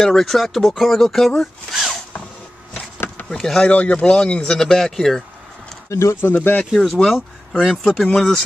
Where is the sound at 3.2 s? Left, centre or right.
Left.